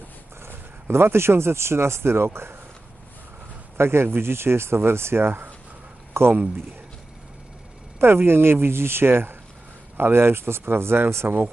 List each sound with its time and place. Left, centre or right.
0.4 s speech: right
3.8 s speech: right
7.9 s speech: right